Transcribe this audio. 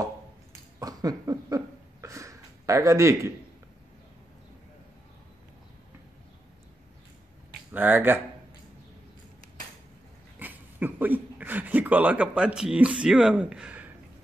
Larga, Nick. Larga. E coloca a patinha em cima, velho.